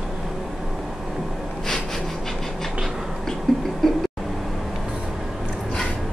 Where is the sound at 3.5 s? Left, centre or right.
Centre.